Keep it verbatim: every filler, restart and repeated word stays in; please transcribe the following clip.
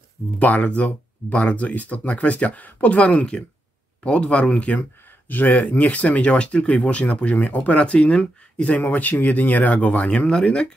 Bardzo, bardzo istotna kwestia. Pod warunkiem, pod warunkiem, że nie chcemy działać tylko i wyłącznie na poziomie operacyjnym i zajmować się jedynie reagowaniem na rynek.